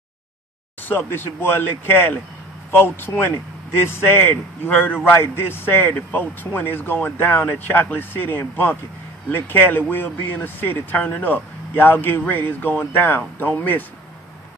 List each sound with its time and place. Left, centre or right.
0.8 s a man's voice: left